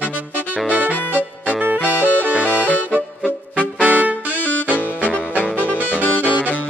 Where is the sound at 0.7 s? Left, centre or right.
Right.